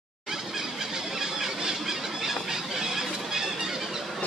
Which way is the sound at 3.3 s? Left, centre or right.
Centre.